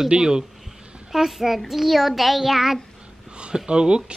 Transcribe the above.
The deal. That's the deal, Dad. Okay.